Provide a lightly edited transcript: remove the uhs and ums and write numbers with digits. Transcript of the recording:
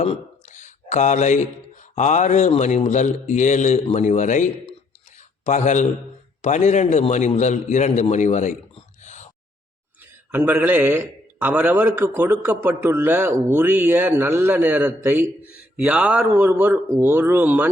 காலை 6 மணி முதல் 7 மணி வரை, பகல் 12 மணி முதல் 2 மணி வரை. அன்பர்களே, அவரவருக்கு கொடுக்கப்பட்டுள்ள உரிய நல்ல நேரத்தை யார் ஒருவர் ஒரு மணி